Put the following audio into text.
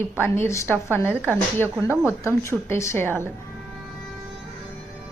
Paneer stuff అనేది కనిపించకుండా మొత్తం చుట్టేసేయాలి.